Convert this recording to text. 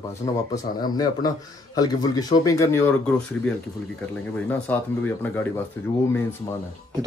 पास ना वापस आना है हमने, अपना हल्की फुल्की शॉपिंग करनी है और ग्रोसरी भी हल्की फुल्की कर लेंगे भाई ना, साथ में भी अपना गाड़ी वास्ते जो वो मेन सामान है।